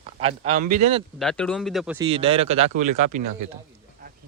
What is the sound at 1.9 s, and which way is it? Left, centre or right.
Speech, centre.